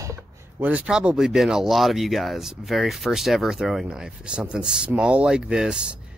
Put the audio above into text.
What has probably been a lot of you guys' very first ever throwing knife is something small like this.